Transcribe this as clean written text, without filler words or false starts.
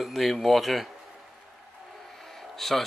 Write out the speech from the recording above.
The water starts.